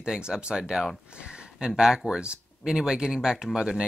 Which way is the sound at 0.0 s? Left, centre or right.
Centre.